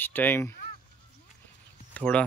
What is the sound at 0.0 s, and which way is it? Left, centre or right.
Speech, centre.